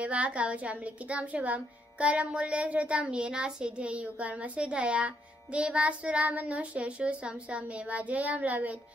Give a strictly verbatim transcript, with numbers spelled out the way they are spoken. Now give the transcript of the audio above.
वा कवचं लिखितं शुभं करमूले धृतं येन सिद्धेयु कर्मसिद्धया। देवासुरा मनुष्येषु संसमेव जयं लभेत्।